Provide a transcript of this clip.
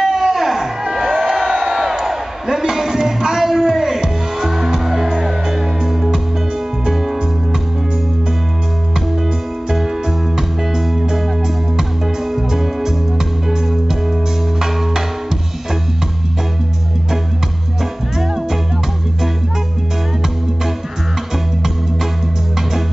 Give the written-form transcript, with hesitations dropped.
Yeah! Let me say Irie.